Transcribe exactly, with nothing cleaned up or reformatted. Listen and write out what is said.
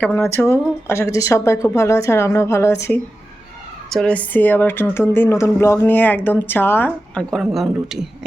কেমন আছো? আশা করছি সবাই খুব ভালো আছে আর আমরাও ভালো আছি। চলে এসেছি আবার একটা নতুন দিন, নতুন ব্লগ নিয়ে। একদম চা আর গরম গরম রুটি।